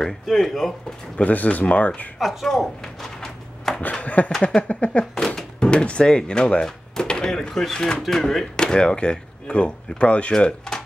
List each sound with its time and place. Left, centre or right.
0.0 s speech: centre
1.1 s speech: left
2.1 s a sound: centre
4.0 s a sound: left
4.6 s speech: left
5.1 s speech: centre
10.3 s speech: centre